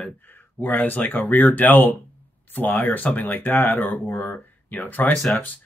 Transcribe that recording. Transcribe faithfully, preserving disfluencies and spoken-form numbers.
Whereas like a rear delt fly or something like that, or, or you know, triceps,